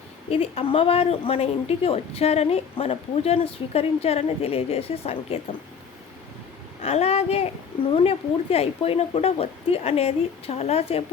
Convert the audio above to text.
ఇది అమ్మవారు మన ఇంటికి వచ్చారని, మన పూజను స్వీకరించారని తెలియజేసే సంకేతం. అలాగే నూనె పూర్తి అయిపోయినా కూడా ఒత్తి అనేది చాలాసేపు.